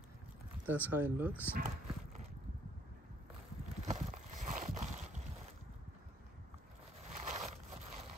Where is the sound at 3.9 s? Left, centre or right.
Right.